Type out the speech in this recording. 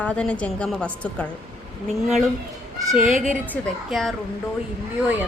സാധന ജംഗമ വസ്തുക്കൾ നിങ്ങളും ശേഖരിച്ച് വെക്കാറുണ്ടോ ഇല്ലയോ?